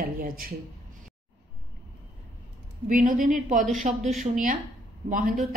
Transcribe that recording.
চালিয়াছে। বিনোদিনীর পদশব্দ শুনিয়া মহেন্দ্র।